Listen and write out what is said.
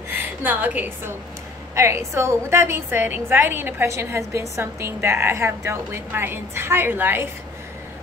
No, okay, so, all right, so with that being said, anxiety and depression has been something that I have dealt with my entire life.